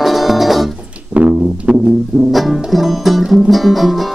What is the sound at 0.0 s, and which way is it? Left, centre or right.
Music, centre.